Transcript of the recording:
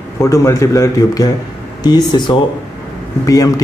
Photo multiplier tube क्या है, 30 से 100 BMT।